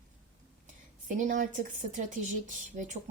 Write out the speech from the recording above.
Senin artık stratejik ve çok